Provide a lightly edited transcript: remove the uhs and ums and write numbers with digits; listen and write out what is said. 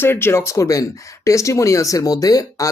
Xerox করবেন। টেস্টিমোনিয়ালসের মধ্যে।